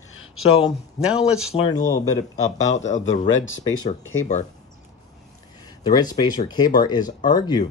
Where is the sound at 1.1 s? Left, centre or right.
Centre.